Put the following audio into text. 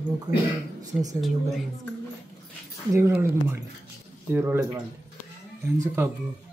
ಲೋಕ ಸದಸ್ಯರಿಗೆ ದೇವರು ಒಳ್ಳೇದು ಮಾಡಲಿ. ದೇವರು ಒಳ್ಳೇದು ಮಾಡಲಿ. Lions club.